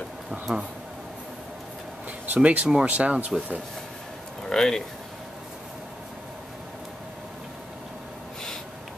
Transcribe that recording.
Uh-huh. So make some more sounds with it. Alrighty.